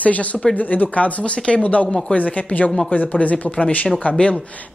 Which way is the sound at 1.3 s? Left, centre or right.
Left.